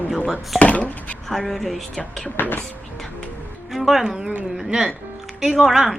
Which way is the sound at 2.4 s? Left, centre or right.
Left.